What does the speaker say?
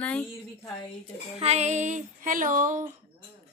खीर भी खाई, हाय, हेलो।